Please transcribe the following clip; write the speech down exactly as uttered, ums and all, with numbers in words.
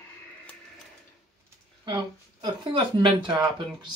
Well, I think that's meant to happen.